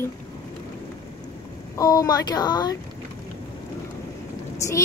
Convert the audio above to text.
Oh my god.